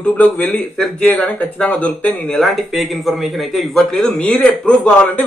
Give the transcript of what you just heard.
YouTube లోకి వెళ్ళి search చేయగానే ఖచ్చితంగా దొరికితే. నేను ఎలాంటి ఫేక్ ఇన్ఫర్మేషన్ అయితే ఇవ్వట్లేదు. మీరే ప్రూఫ్ కావాలంటే.